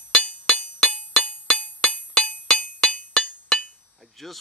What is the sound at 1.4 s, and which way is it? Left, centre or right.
Music, centre.